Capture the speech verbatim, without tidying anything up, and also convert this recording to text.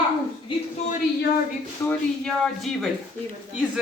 Вікторія, Вікторія Дівель із.